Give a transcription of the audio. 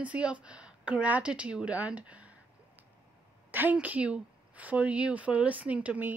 of gratitude and thank you for listening to me.